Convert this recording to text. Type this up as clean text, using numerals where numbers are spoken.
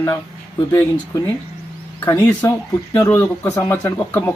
ఉపయోగించుకుని కనీసం పుట్టినరోజు ఒక్కొక్క సంవత్సరానికి ఒక్క మొక్క.